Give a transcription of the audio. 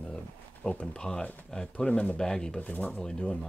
The open pot. I put them in the baggie, but they weren't really doing much.